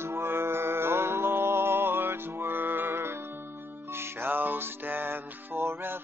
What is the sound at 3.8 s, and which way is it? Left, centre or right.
Music, right.